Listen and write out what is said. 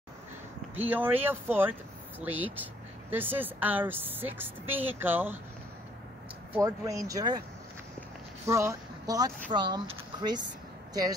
Peoria Ford Fleet. This is our sixth vehicle, Ford Ranger, bought from Chris.